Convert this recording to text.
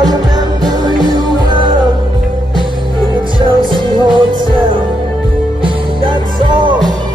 Remember you well in the Chelsea Hotel. That's all.